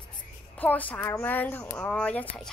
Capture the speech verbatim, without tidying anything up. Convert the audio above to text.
Porsche 咁樣同我一齊。